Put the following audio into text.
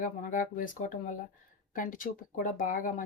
మునగాకు వేసుకోవటం వల్ల కంటి చూపుకు కూడా బాగా.